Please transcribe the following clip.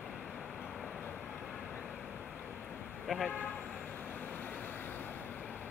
Ja, hei.